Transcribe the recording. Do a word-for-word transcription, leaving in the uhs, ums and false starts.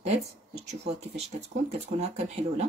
باش تشوفوها كيفاش كتكون، كتكون هكا محلولة.